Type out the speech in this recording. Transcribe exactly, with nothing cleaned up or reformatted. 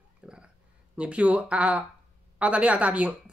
对吧？你譬如啊，澳大利亚大兵。